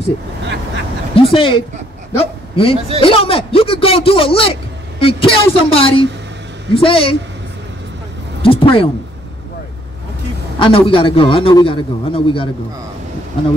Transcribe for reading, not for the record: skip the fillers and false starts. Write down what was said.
It. You saved. Nope. It don't matter. You could go do a lick and kill somebody. You saved. Just pray on it. I know we gotta go. I know we gotta go. I know we gotta go. I know.